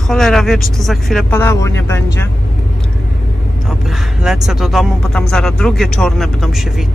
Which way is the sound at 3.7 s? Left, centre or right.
Centre.